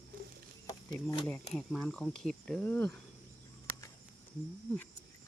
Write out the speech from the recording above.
ได้หมู่แรกแหกหมานของคลิปเด้อ